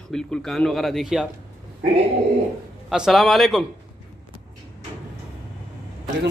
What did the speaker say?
बिल्कुल कान वगैरह देखिए आप। अस्सलाम वालेकुम।